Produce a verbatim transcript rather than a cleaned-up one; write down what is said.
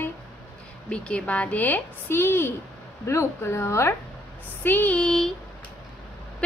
B के बाद है C, blue colour C.